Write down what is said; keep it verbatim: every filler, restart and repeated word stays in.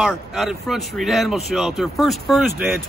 Out at Front Street Animal Shelter, first Thursday at